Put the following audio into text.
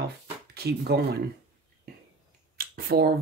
Keep going. Four.